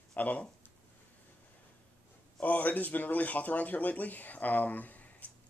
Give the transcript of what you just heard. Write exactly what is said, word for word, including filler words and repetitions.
I don't know. Oh, it has been really hot around here lately. Um,